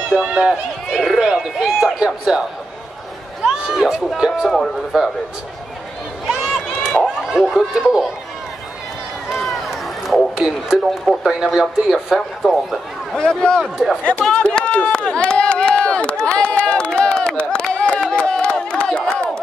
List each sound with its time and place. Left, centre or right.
0.1 s speech: centre
3.4 s speech: centre
6.2 s run: centre
7.2 s speech: centre
9.3 s a sound: centre
10.3 s speech: centre
13.1 s a man's voice: centre
14.4 s run: centre